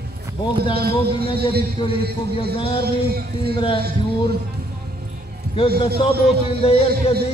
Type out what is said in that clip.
Bogdán Bogi negyedik körét fogja zárni, Imre Gyúr. Közben Szabó Tünde érkezik.